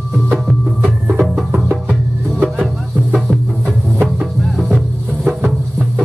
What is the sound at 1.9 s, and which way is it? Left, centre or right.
Music, centre.